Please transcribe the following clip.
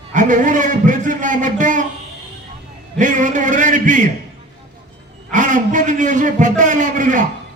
அந்த ஊர்ல ஒரு பிரச்சனை மட்டும் நீங்க வந்து உடனே நிப்பீங்க. ஆனா 35 வருஷம் பட்டா இல்லாம இருக்கிறான்.